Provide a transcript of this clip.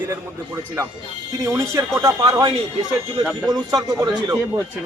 জেলের মধ্যে পড়েছিলাম। তিনি 19-এর কোটা পার হয়নি, দেশের জন্য জীবন উৎসর্গ করেছিল।